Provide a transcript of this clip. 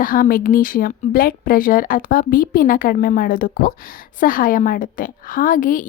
Magnesium blood pressure ಅಥವಾ BPನ ಕಡಿಮೆ ಮಾಡೋದಕ್ಕೂ ಸಹಾಯ ಮಾಡುತ್ತೆ. ಹಾಗೆ.